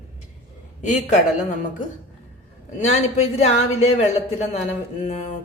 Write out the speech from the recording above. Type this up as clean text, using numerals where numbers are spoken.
ഈ കടല നമുക്ക്, ഞാനിപ്പോൾ ഇത് രാവിലെ വെള്ളത്തിൽ.